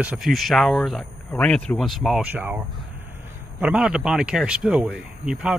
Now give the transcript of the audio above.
Just a few showers. I ran through one small shower. But I'm out at the Bonnet Carre Spillway. You probably